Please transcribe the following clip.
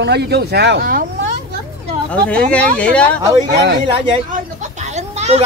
Nói với chú sao? Ừ thì gan vậy đó. Ừ, gan vậy là gì? Tôi.